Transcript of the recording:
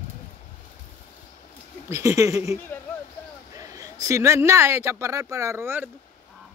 Si no es nada de chaparral para Roberto.